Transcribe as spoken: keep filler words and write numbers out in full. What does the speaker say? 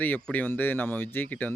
எப்படி வந்து நம்ம விஜய் கிட்ட வந்து.